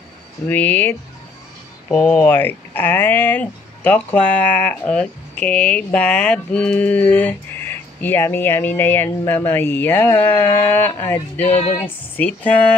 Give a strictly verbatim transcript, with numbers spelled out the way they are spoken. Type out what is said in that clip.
With pork and tokwa. Okay, babu. Yummy, yummy na yan mamaya. Adobong sitaw.